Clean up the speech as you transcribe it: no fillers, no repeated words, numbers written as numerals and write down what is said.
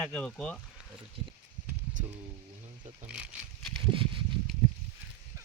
ಹಾಕಬೇಕು.